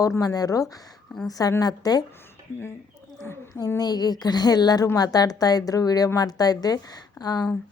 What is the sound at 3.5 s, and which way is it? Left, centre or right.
A woman's voice, left.